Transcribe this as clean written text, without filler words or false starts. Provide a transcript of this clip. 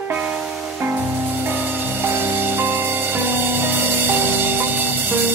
(no speech)